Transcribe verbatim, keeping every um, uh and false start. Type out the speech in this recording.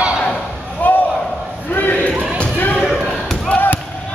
Four, three, two, one.